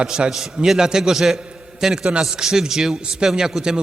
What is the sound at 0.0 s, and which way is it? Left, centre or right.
Speech, centre.